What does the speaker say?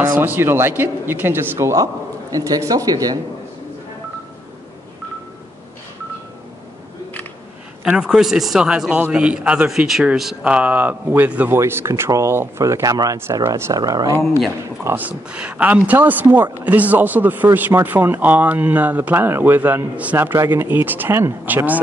Once you don't like it, you can just go up and take selfie again. And of course, it still has all the other features with the voice control for the camera, et cetera, et cetera, right? Yeah, of course. Awesome. Tell us more. This is also the first smartphone on the planet with a Snapdragon 810 chipset.